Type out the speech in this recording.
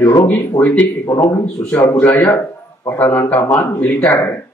Ideologi, politik, ekonomi, sosial budaya, pertahanan keamanan, militer.